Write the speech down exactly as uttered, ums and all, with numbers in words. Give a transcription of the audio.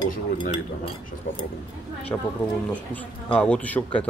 Уже вроде на вид, ага. Сейчас попробуем. Сейчас попробуем на вкус. А, вот еще какая-то.